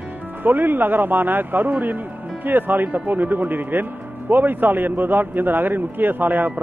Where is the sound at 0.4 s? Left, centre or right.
Right.